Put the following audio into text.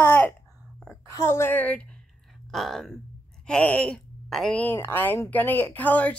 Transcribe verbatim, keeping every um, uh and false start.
Or colored. Um, hey, I mean, I'm gonna get colored.